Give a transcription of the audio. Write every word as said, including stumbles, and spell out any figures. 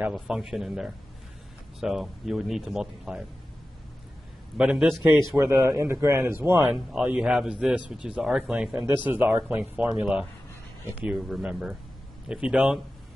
Have a function in there. So you would need to multiply it. But in this case, where the integrand is one, all you have is this, which is the arc length, and this is the arc length formula, if you remember. If you don't,